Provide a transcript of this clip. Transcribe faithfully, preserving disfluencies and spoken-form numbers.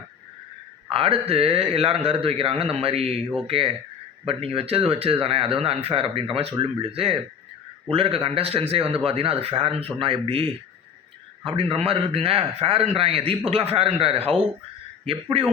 அடுத்து எல்லாரும் கருத்து வைக்கிறாங்க இந்த மாதிரி, ஓகே, பட் நீங்கள் வச்சது வச்சது தானே, அது வந்து அன்ஃபேர் அப்படின்ற மாதிரி சொல்லும் பொழுது உள்ளே இருக்க கண்டஸ்டன்ஸே வந்து பார்த்தீங்கன்னா அது ஃபேர்னு சொன்னால் எப்படி அப்படின்ற மாதிரி இருக்குங்க. ஃபேருன்றாங்க, தீபக்லாம் ஃபேருன்றாரு. ஹவு எப்படி?